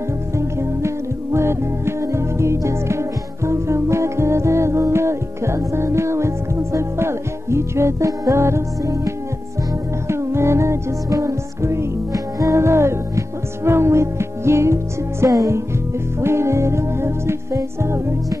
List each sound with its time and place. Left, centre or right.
0.4 s music: right